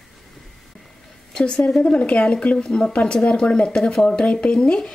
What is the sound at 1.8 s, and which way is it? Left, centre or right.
Speech, left.